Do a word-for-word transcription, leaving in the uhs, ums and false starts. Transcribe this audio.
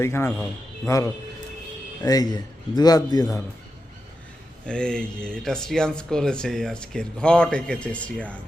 এইখানে ধরো, ধরো, এই যে দুহাত দিয়ে ধরো। এই যে এটা শ্রিয়াংশ করেছে আজকের, ঘট এঁকেছে শ্রিয়াংশ।